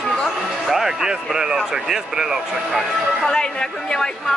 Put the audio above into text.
Tak, jest breloczek, tak. Kolejny, jakbym miała ich mało.